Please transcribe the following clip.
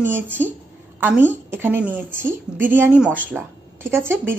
নিয়েছি, আমি এখানে নিয়েছি বিরিয়ানি মশলা, ঠিক আছে?